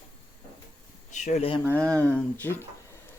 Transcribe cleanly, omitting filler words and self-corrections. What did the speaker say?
Şöyle hemencik.